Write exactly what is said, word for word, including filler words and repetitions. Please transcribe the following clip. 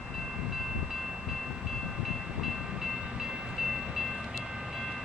(no speech)